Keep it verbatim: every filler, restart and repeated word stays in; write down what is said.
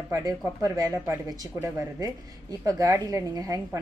வேலைப்பாடு, கொப்பர் வேலைப்பாடு வச்சு கூட வருது. இப்போ காடியில் நீங்கள் ஹேங் பண்ண.